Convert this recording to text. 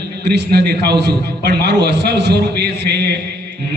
કૃષ્ણ દેખાવ છું, પણ મારું અસલ સ્વરૂપ એ છે.